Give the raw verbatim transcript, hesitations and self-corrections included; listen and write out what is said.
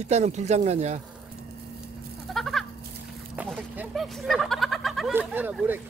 일단은 불장난이야. 모래 모래 캐라 모래.